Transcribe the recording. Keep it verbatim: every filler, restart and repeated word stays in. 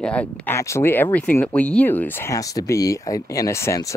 Uh, actually, everything that we use has to be, in a sense,